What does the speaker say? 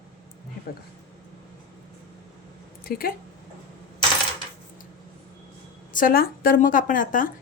हे बघा, ठीक आहे. चला तर मग आपण आता.